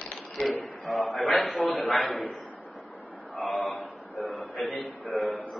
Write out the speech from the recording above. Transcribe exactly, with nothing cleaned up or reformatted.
Okay, uh, I went through the line with uh, the edit the.